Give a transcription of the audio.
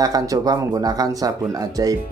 Akan coba menggunakan sabun ajaib.